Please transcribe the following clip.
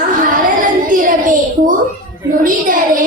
ಹಾರದಂತಿರಬೇಕು, ನುಡಿದರೆ.